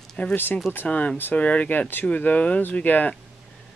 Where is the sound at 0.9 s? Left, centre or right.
Left.